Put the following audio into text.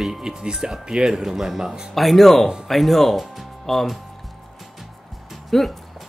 It disappeared from my mouth. I know, I know.